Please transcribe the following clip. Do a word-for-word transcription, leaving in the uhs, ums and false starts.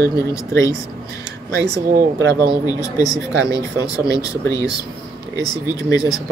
dois mil e vinte e três. Mas eu vou gravar um vídeo especificamente falando somente sobre isso. Esse vídeo mesmo é só